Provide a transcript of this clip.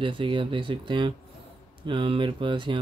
जैसे कि आप देख सकते हैं मेरे पास यहाँ।